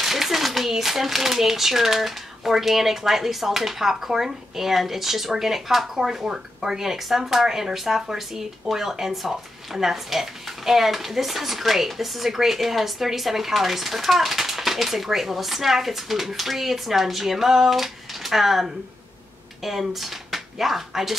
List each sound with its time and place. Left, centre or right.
0.0 s speech: centre